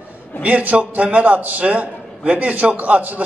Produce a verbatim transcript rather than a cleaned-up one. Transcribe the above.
Birçok temel atışı ve birçok açılış.